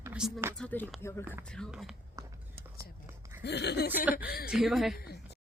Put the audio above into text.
맛있는 거 사드릴게요. 월급 들어오면. 제발. 제발.